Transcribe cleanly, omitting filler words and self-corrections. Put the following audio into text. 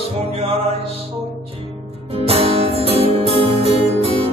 소녀 하나 있었지.